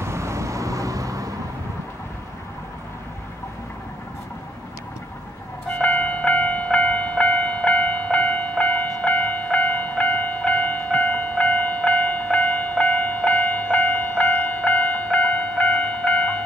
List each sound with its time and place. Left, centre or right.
0.0 s vehicle: right
5.7 s music: left